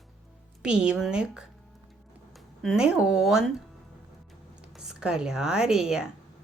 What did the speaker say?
Півник, неон, скалярія.